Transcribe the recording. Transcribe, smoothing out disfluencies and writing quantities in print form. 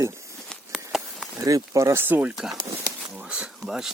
Гриб парасолька. Ось, бачите.